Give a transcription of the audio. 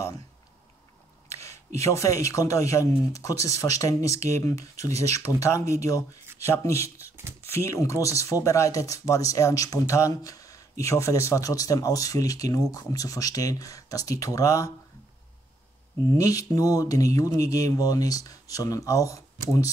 Ich hoffe, ich konnte euch ein kurzes Verständnis geben zu diesem Spontanvideo. Ich habe nicht viel und Großes vorbereitet, war das eher ein Spontan. Ich hoffe, das war trotzdem ausführlich genug, um zu verstehen, dass die Tora nicht nur den Juden gegeben worden ist, sondern auch uns.